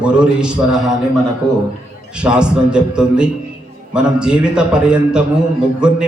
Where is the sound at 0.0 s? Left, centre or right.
Centre.